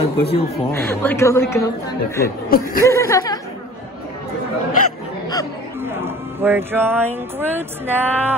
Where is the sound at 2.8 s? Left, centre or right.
Centre.